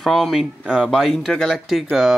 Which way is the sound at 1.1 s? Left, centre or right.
Centre.